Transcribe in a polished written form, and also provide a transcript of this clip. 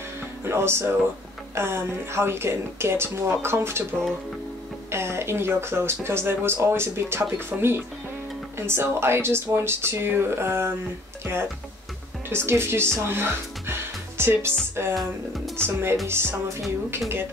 And also how you can get more comfortable in your clothes, because that was always a big topic for me. And so I just want to just give you some tips, so maybe some of you can get